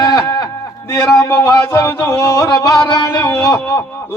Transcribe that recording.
દેરા બહુ હાજવજો રબારણ્યો.